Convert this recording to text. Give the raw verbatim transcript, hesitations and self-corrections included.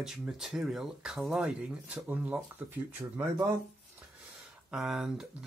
Material colliding to unlock the future of mobile. And